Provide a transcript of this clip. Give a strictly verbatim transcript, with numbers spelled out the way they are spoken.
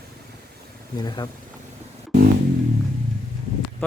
นี่นะครับ